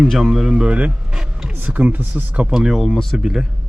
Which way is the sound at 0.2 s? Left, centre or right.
Centre.